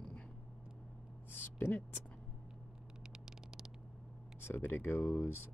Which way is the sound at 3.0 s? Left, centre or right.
Centre.